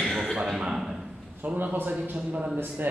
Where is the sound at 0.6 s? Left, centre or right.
Centre.